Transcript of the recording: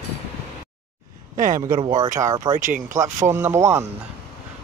And we've got a Waratah approaching platform number 1.